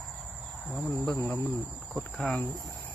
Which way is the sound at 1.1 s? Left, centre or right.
Left.